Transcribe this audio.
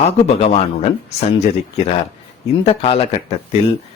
ராகு பகவானுடன் சஞ்சரிக்கிறார். இந்த காலகட்டத்தில்